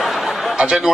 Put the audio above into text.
An·ching.